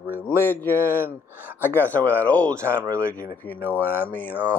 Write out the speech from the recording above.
Religion. I got some of that old-time religion, if you know what I mean.